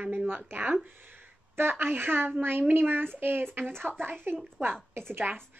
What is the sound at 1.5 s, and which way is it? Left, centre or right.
Speech, right.